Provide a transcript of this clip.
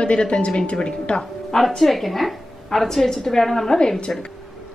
25 minute പിടിക്കും കേട്ടോ. അടച്ചു വെക്കണേ. അടച്ചു വെച്ചിട്ട് വേണം നമ്മൾ വേവിച്ചെടുക്കാൻ.